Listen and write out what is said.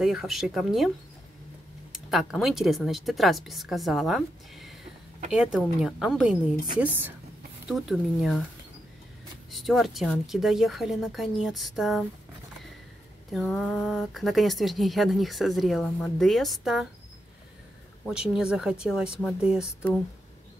Доехавшие ко мне. Так, кому интересно, значит, тетраспис сказала. Это у меня амбейненсис. Тут у меня стюартянки доехали наконец-то. Так, наконец-то, вернее, я до них созрела. Модеста. Очень мне захотелось Модесту.